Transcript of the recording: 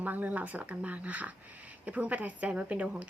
บ้างเรื่องราวสลับกันบ้างนะคะ อย่าเพิ่งไปตัดสินใจว่าเป็นดวงของ